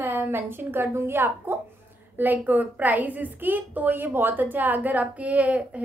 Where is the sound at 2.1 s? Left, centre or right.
Right.